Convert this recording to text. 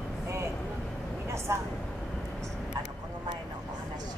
皆さん、この前のお話。